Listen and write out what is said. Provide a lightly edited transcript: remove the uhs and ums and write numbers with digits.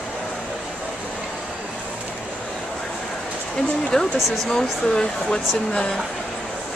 And there you go. This is most of what's in the